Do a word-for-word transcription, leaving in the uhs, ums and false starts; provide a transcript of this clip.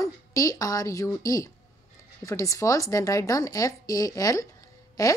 T R U E. If it is false, then write down F A L.